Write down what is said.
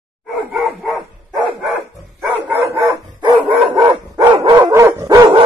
(no speech)